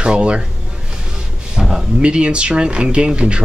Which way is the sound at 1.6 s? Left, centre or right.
Centre.